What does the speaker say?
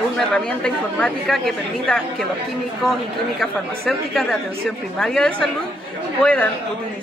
Una herramienta informática que permita que los químicos y químicas farmacéuticas de atención primaria de salud puedan utilizar.